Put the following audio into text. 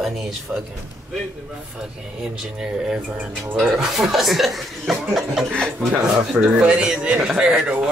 Funniest fucking engineer ever in the world. Nah, for real. Funniest engineer in the world.